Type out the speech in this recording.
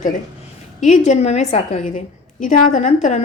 ಈ ಜನ್ಮವೇ ಸಾಕಾಗಿದೆ. ಇದಾದ ನಂತರ.